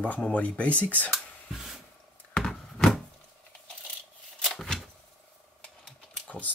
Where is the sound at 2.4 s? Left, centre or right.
Centre.